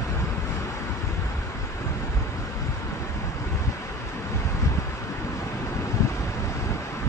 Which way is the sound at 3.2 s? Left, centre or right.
Left.